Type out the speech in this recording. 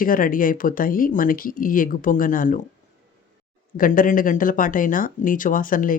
Ready అయిపోతాయి మనకి ఈ ఎగ్గు పొంగనాలు. గంట 2 గంటల పాటైనా నీచు వాసన.